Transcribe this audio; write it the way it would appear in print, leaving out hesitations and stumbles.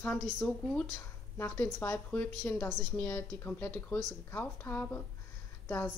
Fand ich so gut nach den zwei Pröbchen, dass ich mir die komplette Größe gekauft habe. Da